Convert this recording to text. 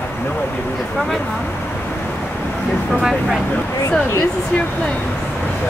For my mom. For my friend. So this is your place.